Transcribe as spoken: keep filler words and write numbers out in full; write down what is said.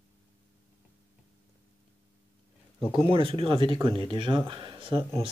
Donc au moins la soudure avait déconné, déjà, ça on